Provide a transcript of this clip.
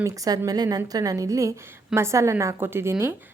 Mix ಆದಮೇಲೆ ನಂತರ ನಾನಿಲ್ಲಿ ಮಸಾಲನ ಹಾಕೋತಿದ್ದೀನಿ.